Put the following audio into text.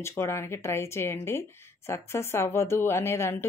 పెంచుకోవడానికి ట్రై చేయండి. సక్సెస్ అవ్వదు అనేది అంటూ.